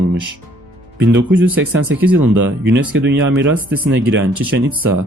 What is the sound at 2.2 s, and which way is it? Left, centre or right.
Speech, right.